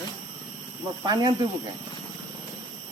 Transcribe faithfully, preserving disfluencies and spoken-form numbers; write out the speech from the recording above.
তোমার পানি আনতে হইবো কেন?